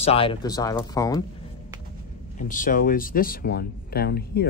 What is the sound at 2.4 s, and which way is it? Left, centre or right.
Speech, left.